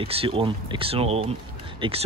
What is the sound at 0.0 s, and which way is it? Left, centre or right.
Speech, centre.